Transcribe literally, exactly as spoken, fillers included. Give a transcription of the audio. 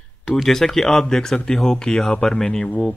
तो जैसा कि आप देख सकते हो कि यहाँ पर मैंने वो।